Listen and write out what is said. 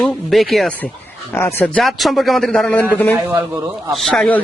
বেঁকে আছে। আচ্ছা, জাত সম্পর্কে আমাদের ধারণা দেন প্রথমে। শাহিওয়াল গরু। শাহিওয়াল।